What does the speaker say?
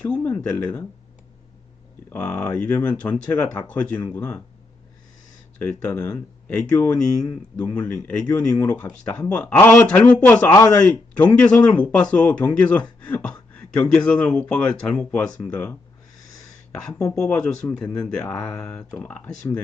키우면 될래나? 아, 이러면 전체가 다 커지는구나. 자, 일단은 애교닝, 눈물링, 애교닝으로 갑시다. 한번, 아, 잘못 보았어. 아, 나 경계선을 못 봤어. 경계선을 못 봐가 잘못 보았습니다. 한번 뽑아줬으면 됐는데, 아, 좀 아쉽네요.